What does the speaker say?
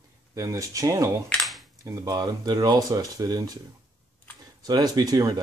than this channel in the bottom that it also has to fit into. So it has to be two different